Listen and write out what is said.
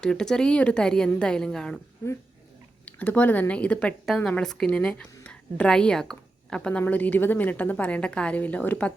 കിട്ടും. ചെറിയൊരു തരി എന്തായാലും കാണും. അതുപോലെ തന്നെ ഇത് പെട്ടെന്ന് നമ്മുടെ സ്കിന്നിനെ ഡ്രൈ ആക്കും. അപ്പം നമ്മളൊരു 20 മിനിറ്റൊന്നും പറയേണ്ട കാര്യമില്ല. ഒരു 10